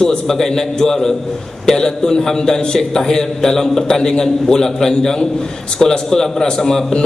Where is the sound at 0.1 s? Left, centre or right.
Centre.